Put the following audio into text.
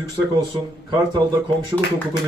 Yüksek olsun. Kartal'da komşuluk hukukunu